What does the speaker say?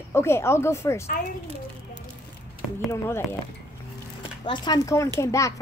Okay, I'll go first. I already know you got it. You don't know that yet. Last time Cohen came back.